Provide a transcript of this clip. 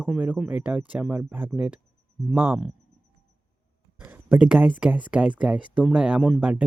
এরকম এটা হচ্ছে আমার ভাগ্নের মাম। But guys guys guys guys, তোমরা এমন বার্থডে।